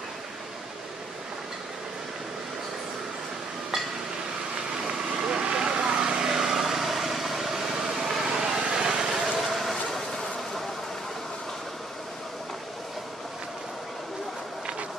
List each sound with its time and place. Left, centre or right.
4.8 s vehicle: centre
6.3 s vehicle: centre
9.5 s a sound: centre